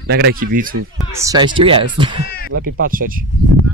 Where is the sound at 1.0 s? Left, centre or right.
Centre.